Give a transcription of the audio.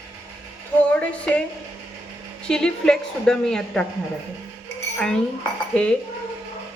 थोडेसे चिली फ्लेक्ससुद्धा मी यात टाकणार आहे आणि हे.